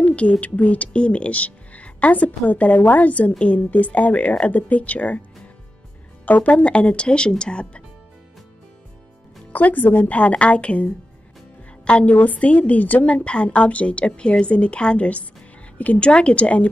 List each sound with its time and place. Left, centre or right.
0.0 s speech: left
6.2 s speech: left
9.5 s speech: left
10.0 s a woman's voice: left
12.1 s speech: left
16.1 s speech: left